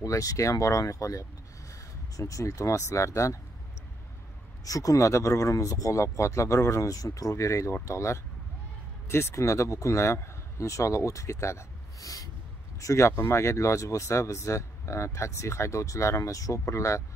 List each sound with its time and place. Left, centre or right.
0.0 s speech: left
4.6 s a man's voice: left
12.8 s speech: left